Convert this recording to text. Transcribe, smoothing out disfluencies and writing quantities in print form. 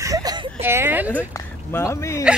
And Mommy.